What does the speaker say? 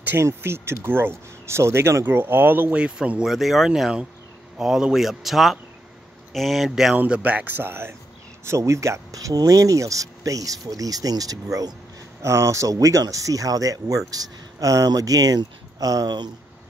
10 feet to grow. So they're going to grow all the way from where they are now, all the way up top and down the backside. So we've got plenty of space for these things to grow. So we're going to see how that works. Again,